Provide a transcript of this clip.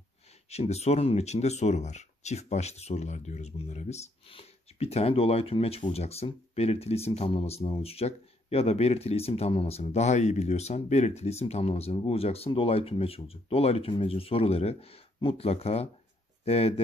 Şimdi sorunun içinde soru var. Çift başlı sorular diyoruz bunlara biz. Bir tane dolaylı tümleç bulacaksın. Belirtili isim tamlamasından oluşacak. Ya da belirtili isim tamlamasını daha iyi biliyorsan belirtili isim tamlamasını bulacaksın. Dolaylı tümleç olacak. Dolaylı tümlecin soruları mutlaka ED.